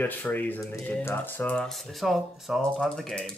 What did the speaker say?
Had threes and they did that. So it's all part of the game.